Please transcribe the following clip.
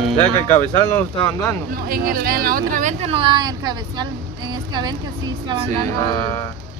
O sea que el cabezal no lo estaban dando. No, en la otra venta no daban el cabezal, en esta venta sí estaban dando. Ah.